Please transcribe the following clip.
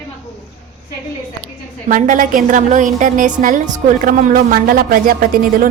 మండల కేంద్రంలో international school క్రమంలో మండల ప్రజాప్రతినిధులు,